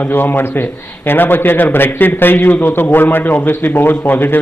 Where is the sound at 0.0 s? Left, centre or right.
Left.